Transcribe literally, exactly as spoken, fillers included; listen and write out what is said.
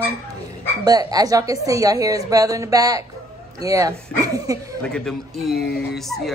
Yeah. But as y'all can see, y'all hear his brother in the back. Yeah. Look at them ears. Yeah.